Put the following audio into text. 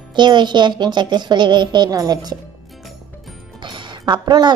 KYC has been successfully வெரிஃபைட்னு வந்துடுச்சு. அப்புறம் நான்